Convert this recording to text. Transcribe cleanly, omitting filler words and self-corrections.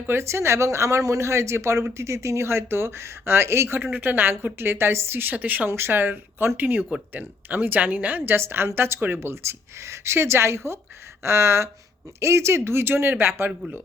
করেছেন এবং আমার মনে হয় যে পরবর্তীতে তিনি হয়তো এই ঘটনাটা না ঘটলে তার স্ত্রীর সাথে সংসার কন্টিনিউ করতেন। আমি জানি না, জাস্ট আন্দাজ করে বলছি। সে যাই হোক, এই যে দুইজনের ব্যাপারগুলো।